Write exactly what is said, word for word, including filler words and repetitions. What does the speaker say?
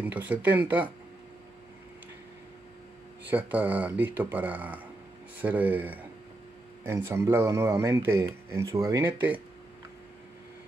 ciento setenta. Ya está listo para ser ensamblado nuevamente en su gabinete.